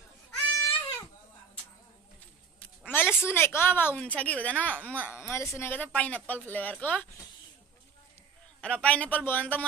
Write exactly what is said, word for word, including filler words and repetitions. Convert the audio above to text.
मैले सुनेको अब हुन्छ कि हुँदैन, मैले सुनेको चाहिँ पाइनएप्पल फ्लेभरको र पाइनएप्पल भयो भने त।